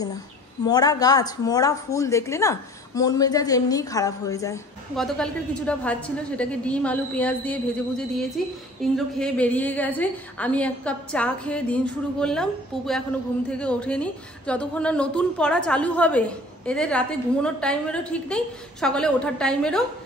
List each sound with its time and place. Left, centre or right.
0.7 s a woman's voice: centre